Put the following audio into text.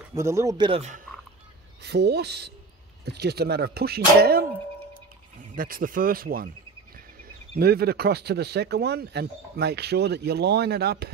With a little bit of force, it's just a matter of pushing down. That's the first one. Move it across to the second one and make sure that you line it up.